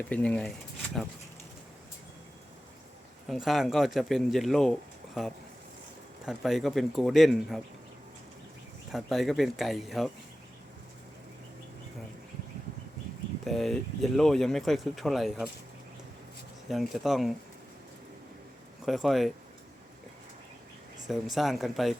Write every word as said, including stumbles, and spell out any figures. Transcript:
เป็นยังไงครับ ข้างๆก็จะเป็น yellow ครับ ถัดไปก็เป็น golden ครับ ถัดไปก็เป็นไก่ครับครับ แต่ yellow ยังไม่ค่อยคึกเท่าไหร่ครับ ยังจะต้องค่อยๆ เสริมสร้างกันไป